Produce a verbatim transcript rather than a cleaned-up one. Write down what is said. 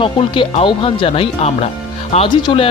সকলকে আহ্বান জানাই আমরা। আজই চলে।